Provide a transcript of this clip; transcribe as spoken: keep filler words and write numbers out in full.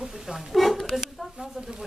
Питання. Результат нас задовольняє.